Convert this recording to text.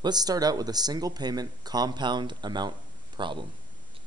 Let's start out with a single payment compound amount problem.